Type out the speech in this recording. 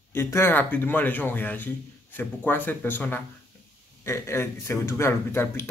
Et très rapidement, les gens ont réagi. C'est pourquoi cette personne-là s'est retrouvée à l'hôpital plus tard.